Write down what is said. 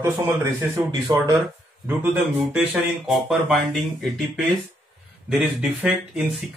Autosomal recessive disorder due to the mutation in copper binding ATPase. There is defect in